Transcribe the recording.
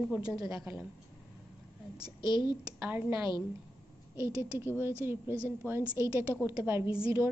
পর্যন্ত দেখালাম। আচ্ছা, 8 আর 9, এইটেরটা কী বলেছে? রিপ্রেজেন্ট পয়েন্টস, এইটা করতে পারবি। জিরোর।